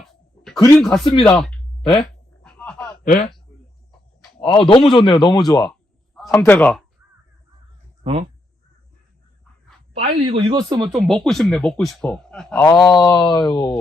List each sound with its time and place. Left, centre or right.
0.0 s a sound: centre
0.6 s speech: centre
2.4 s a sound: centre
3.0 s speech: left
4.4 s speech: centre
6.1 s a man's voice: centre
9.9 s speech: right
10.9 s speech: centre
12.6 s speech: centre